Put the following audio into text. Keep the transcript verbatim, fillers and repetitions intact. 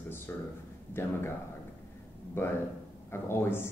This sort of demagogue, but I've always